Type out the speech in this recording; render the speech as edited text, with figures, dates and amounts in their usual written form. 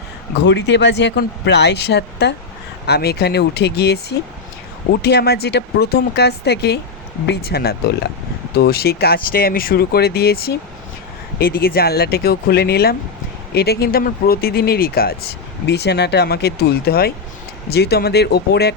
ঘড়িতে বাজে এখন প্রায় 7টা। আমি এখানে উঠে গিয়েছি। উঠে আমার যেটা প্রথম কাজ থাকে বিছানা তোলা, তো সেই কাজটাই আমি শুরু করে দিয়েছি। এদিকে জানলাটাকেও খুলে নিলাম। এটা কিন্তু আমার প্রতিদিনেরই কাজ, বিছানাটা আমাকে তুলতে হয়, যেহেতু আমাদের ওপরে।